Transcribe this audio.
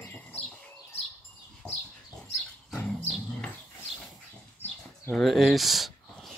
There it is.